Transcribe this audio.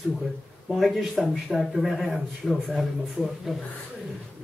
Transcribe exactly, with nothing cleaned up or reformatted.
Suche. Morgen ist Samstag, da wäre ich ausschlafen, habe ich mir vorgenommen.